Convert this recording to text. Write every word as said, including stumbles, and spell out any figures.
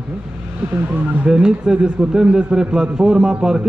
Veniți să discutăm despre platforma Partidului.